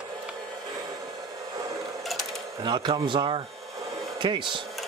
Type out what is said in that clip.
And out comes our case.